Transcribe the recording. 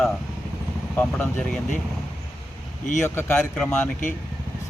పంపడం జరిగింది. ఈ యొక్క కార్యక్రమానికి.